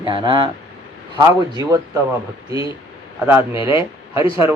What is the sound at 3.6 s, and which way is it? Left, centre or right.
Speech, centre.